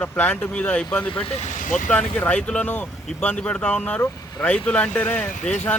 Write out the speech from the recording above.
Plant మీద ఇబ్బంది పెట్టి మొత్తానికి రైతులను ఇబ్బంది పెడతా ఉన్నారు. రైతులు అంటేనే దేశాన్ని.